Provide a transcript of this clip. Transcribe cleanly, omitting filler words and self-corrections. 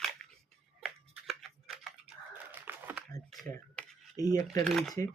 আচ্ছা, এই একটা রয়েছে।